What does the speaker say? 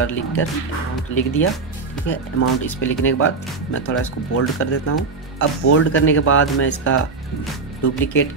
लिख कर अमाउंट लिख दिया, ठीक है। अमाउंट इस पर लिखने के बाद मैं थोड़ा इसको बोल्ड कर देता हूँ। अब बोल्ड करने के बाद मैं इसका डुप्लीकेट।